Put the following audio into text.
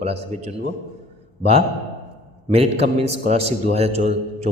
স্কলারশিপের জন্য বা merit cum means scholarship 2024।